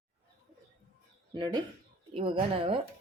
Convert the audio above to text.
ನೋಡಿ, ಇವಾಗ ನಾವು.